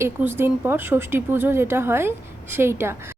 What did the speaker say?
21 দিন পর ষষ্ঠী পুজো যেটা হয় সেইটা।